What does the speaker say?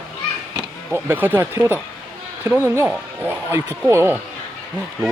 메카드아 테로다. 테로는요, 와, 이거 두꺼워요.